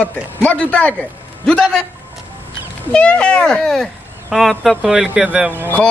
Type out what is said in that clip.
मते मोर जूता है के जूता दे। हाँ तो खोल के दे।